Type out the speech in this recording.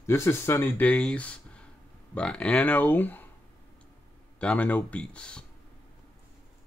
This is Sunny Days by Anno Domino Beats.